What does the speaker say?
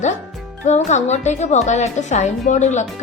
അപ്പോൾ നമുക്ക് അങ്ങോട്ടേക്ക് പോകാനായിട്ട് സൈൻ ബോർഡുകളൊക്കെ